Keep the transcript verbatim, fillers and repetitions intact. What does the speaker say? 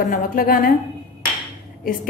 नमक लगाना है। इसके।